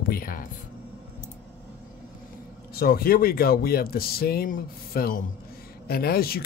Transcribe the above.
We have. So here we go. We have the same film, and as you